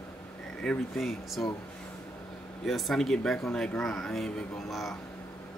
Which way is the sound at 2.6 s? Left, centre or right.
Centre.